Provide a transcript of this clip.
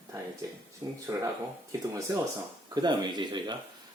다 이제 신축을 하고 기둥을 세워서 그 다음에 이제 저희가.